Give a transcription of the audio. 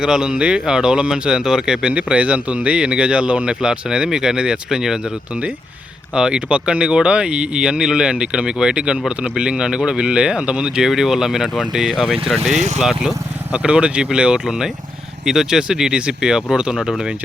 ఎకరాలు ఉంది. ఆ డెవలప్మెంట్స్ ఎంతవరకు అయిపోయింది, ప్రైస్ ఎంత ఉంది, ఎన్ని గజాల్లో ఉన్నాయి ఫ్లాట్స్ అనేది మీకు అనేది ఎక్స్ప్లెయిన్ చేయడం జరుగుతుంది. ఇటు పక్కన్ని కూడా ఈ అన్ని ఇల్లులే అండి. ఇక్కడ మీకు వైట్కి కనపడుతున్న బిల్డింగ్ అన్ని కూడా ఇల్లులే. అంతకుముందు జేవిడి వాళ్ళు అమ్మినటువంటి ఆ వెంచర్ అండి ప్లాట్లు. అక్కడ కూడా జీపీ లేఅవుట్లు ఉన్నాయి. ఇది వచ్చేసి డిటీసీపీ అప్రూవ్డ్తో ఉన్నటువంటి వెంచర్.